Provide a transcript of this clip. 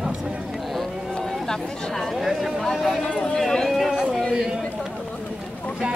Tá fechado.